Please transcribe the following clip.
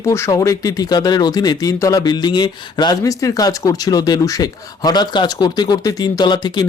শহরে একটি ঠিকাদারের অধীনে তিনতলা বিল্ডিংয়ে রাজমিস্ত্রির কাজ করছিল দেলু শেখ। হঠাৎ কাজ করতে করতে তিনতলা থেকে